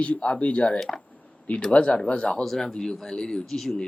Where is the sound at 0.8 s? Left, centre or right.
Centre.